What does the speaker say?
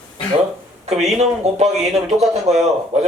어? 그럼 이놈 곱하기 이놈이 똑같은 거예요. 맞아?